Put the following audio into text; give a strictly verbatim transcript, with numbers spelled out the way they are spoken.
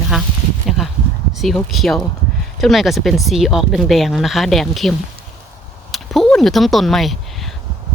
นะคะเนี่ยค่ะ สีเขียวๆจักหน่อยก็จะเป็นสีออกแดงๆนะคะ แดงเข้ม พูนอยู่ทั้งต้นไม้